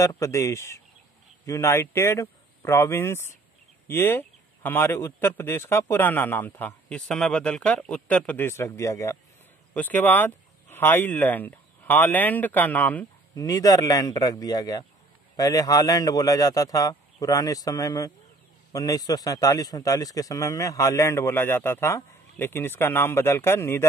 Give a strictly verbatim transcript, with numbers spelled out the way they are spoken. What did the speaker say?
प्रदेश, United province, ये हमारे उत्तर प्रदेश का पुराना नाम था, इस समय बदलकर उत्तर प्रदेश रख दिया गया। उसके बाद हाईलैंड, हॉलैंड का नाम नीदरलैंड रख दिया गया। पहले हॉलैंड बोला जाता था पुराने समय में, उन्नीस सौ सैंतालीस उनतालीस के समय में हॉलैंड बोला जाता था, लेकिन इसका नाम बदलकर नीदर।